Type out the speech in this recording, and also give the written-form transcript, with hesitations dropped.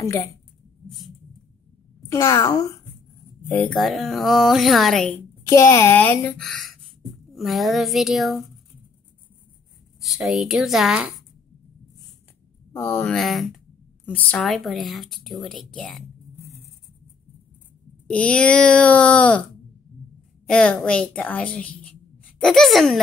I'm done. Now, we got, oh, not again. My other video. So you do that. Oh man. I'm sorry, but I have to do it again. Ew. Oh, wait, the eyes are here. That doesn't look.